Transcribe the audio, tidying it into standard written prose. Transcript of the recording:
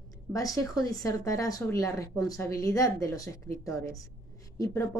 Vallejo disertará sobre la responsabilidad de los escritores y